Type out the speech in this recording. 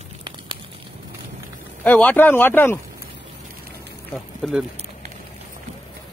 ಏ ವಾಟ್ರಾನ್ ವಾಟ್ರಾನ್. ಇಲ್ಲಿ.